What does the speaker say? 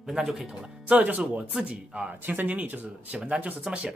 文章就可以投了。这就是我自己啊亲身经历，就是写文章就是这么写的。